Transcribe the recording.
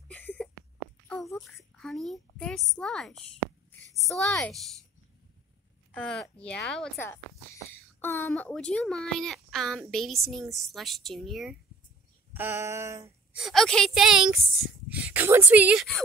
Oh, look, honey, there's Slush. Slush! Yeah, what's up? Would you mind, babysitting Slush Jr.? Okay, thanks. Come on, sweetie.